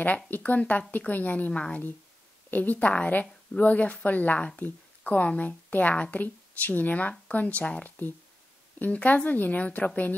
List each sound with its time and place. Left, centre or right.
0.0 s speech: left
2.5 s speech: left